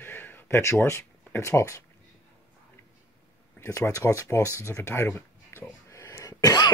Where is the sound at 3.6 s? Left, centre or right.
Left.